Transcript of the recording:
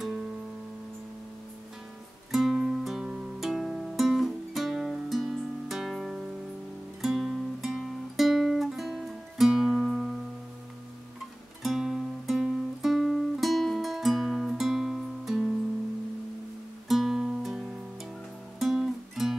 (no speech)